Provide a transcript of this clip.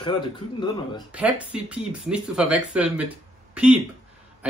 Geschredderte Küken drin oder was? Pepsi Peeps, nicht zu verwechseln mit Peep.